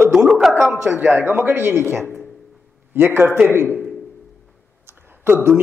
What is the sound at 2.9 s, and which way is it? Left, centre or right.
Speech, right.